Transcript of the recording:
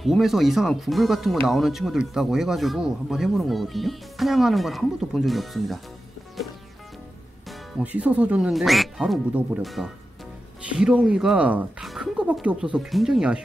몸에서 이상한 구물 같은 거 나오는 친구들 있다고 해가지고 한번 해보는 거거든요. 사냥하는 건 한 번도 본 적이 없습니다. 씻어서 줬는데 바로 묻어버렸다. 지렁이가 다 큰 거밖에 없어서 굉장히 아쉬워.